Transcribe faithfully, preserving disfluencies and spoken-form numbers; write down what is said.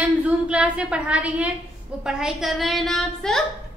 Ma'am zoom class में पढ़ा रही हैं, वो पढ़ाई कर रहे हैं ना आप सब?